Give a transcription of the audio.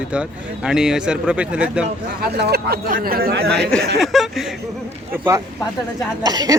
दितात आणि sir professional एकदम.